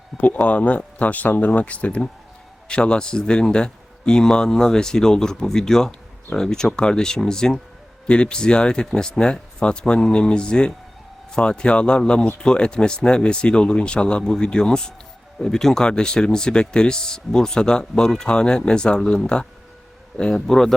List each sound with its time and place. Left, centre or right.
0.2 s speech: left; by 20.7 s centre